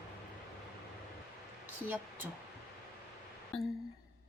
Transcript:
귀엽죠? 짠.